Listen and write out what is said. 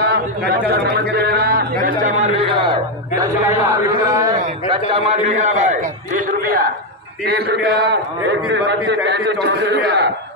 कच्चा समझ के लेना, कच्चा माल बिक रहा है, कच्चा माल बिक रहा है, कच्चा माल बिक रहा है। 30 रुपया, 30 रुपया, 31, 32, 33, 34 रुपया।